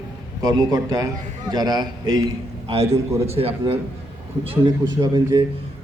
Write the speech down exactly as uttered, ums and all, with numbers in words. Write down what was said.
কর্মকর্তা যারা এই আয়োজন করেছে, আপনারা খুব শুনে খুশি হবেন যে।